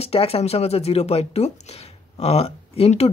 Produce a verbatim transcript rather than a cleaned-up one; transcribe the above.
Tax हामीसँग छ zero point two into.